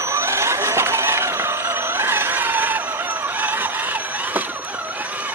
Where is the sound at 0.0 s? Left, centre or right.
Right.